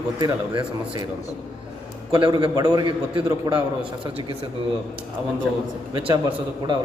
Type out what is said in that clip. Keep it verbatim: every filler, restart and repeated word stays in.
ಗೊತ್ತಿರಲ್ಲ ಹೃದಯ ಸಮಸ್ಯೆ ಇರುವಂಥದ್ದು. ಕೆಲವರಿಗೆ, ಬಡವರಿಗೆ ಗೊತ್ತಿದ್ರೂ ಕೂಡ ಅವರು ಶಸ್ತ್ರಚಿಕಿತ್ಸೆದು ಆ ಒಂದು ವೆಚ್ಚ ಭರಿಸೋದು ಕೂಡ.